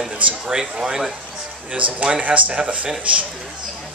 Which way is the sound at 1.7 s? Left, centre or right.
Right.